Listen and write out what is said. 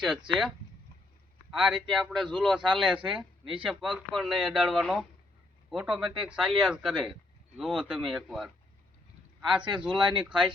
છે. આ રીતે આપણે ઝૂલો ચાલે છે, નીચે પગ પણ નહીં અડાડવાનો, ઓટોમેટિક ચાલ્યા જ કરે. જુઓ તમે એકવાર, આ છે ઝૂલાની ખાસિયત.